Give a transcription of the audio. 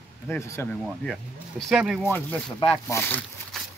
I think it's a 71, yeah. The 71 is missing a back bumper.